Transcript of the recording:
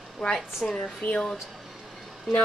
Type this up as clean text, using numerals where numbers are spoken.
Right center field. Now.